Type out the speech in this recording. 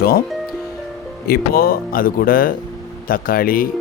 இப்போது அது கூட தக்காளி,